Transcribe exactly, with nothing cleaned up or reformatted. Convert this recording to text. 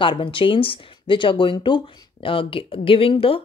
Carbon chains which are going to uh, giving the